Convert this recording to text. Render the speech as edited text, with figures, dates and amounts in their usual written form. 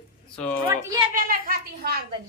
सो रोटिए बेले खातिर हाँक देलियै।